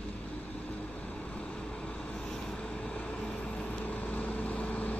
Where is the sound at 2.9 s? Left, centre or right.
Left.